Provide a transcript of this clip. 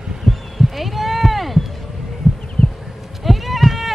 Aiden! Aiden!